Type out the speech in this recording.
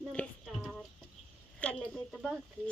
नमस्कार. चालले इथं भाकरी.